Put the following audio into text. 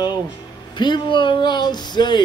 People are all say.